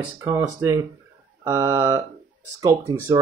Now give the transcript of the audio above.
Casting, sculpting,